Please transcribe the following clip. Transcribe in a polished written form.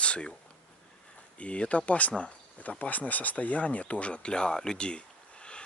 И это опасно, это опасное состояние тоже для людей.